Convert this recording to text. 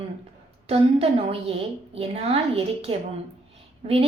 தொந்த நோயே என்னால் எரிக்கவும். வினை.